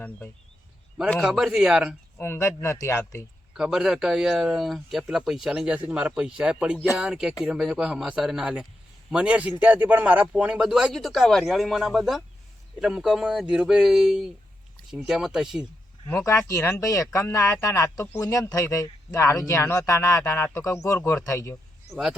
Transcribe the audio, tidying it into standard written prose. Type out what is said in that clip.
ભાઈ. મને ખબર છે યાર. ઊંઘ જ નથી આવતી. ખબર છે કે યાર કે પેલા પૈસા લઈ જશે, મારા પૈસા પડી ગયા ને કે કિરણભાઈ કોઈ હમાસારે ના લે. મને યાર ચિંતા હતી, પણ મારા ફોન બધું આવી ગયું હતું કા વરિયાળી મને બધા, એટલે મુકામ ધીરુભાઈ ચિંતામાં તશી જ. હું આ કિરણભાઈ એકમ ના આયા તા ને આજ તો પૂનમ થઈ ગઈ. દારૂ જ્યાંનો હતા ના હતા ને આજ તો કઈ ગોર ગોર થઈ ગયો. વાત.